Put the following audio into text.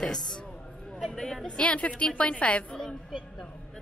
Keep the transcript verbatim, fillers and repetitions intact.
This. Ayan, fifteen point five. Slim fit though.